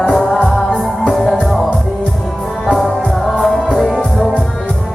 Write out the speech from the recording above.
สนอดี ตามน้ำเพลงลง